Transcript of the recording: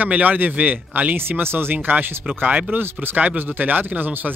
Melhor de ver, ali em cima são os encaixes para os caibros do telhado que nós vamos fazer.